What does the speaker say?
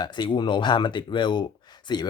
ซีอูมโนวามันติดเวล4เว